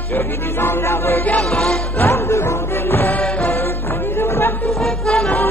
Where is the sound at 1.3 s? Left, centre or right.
Left.